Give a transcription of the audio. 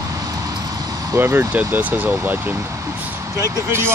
Whoever did this is a legend. Drag the video.